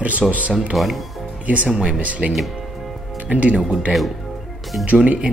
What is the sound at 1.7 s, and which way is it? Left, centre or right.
Speech, right.